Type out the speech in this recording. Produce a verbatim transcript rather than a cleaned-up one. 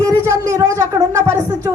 గిరిజనులు ఈ రోజు అక్కడ ఉన్న పరిస్థితి.